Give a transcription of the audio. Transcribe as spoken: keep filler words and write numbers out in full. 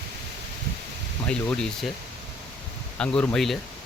மயில் ஓடிடுச்சு. அங்கே ஒரு மயில்.